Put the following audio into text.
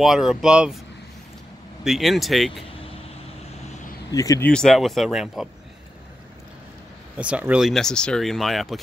Water above the intake, you could use that with a ram pump. That's not really necessary in my application.